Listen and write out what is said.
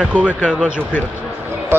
Uvek kada dođe u Pirot? Pa